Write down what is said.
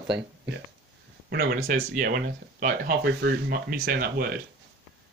Thing. Yeah. Well, no, when it says, yeah, when like halfway through me saying that word.